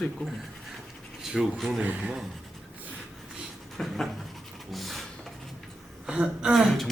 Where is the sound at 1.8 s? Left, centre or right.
Centre.